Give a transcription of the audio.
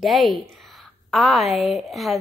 Today, I have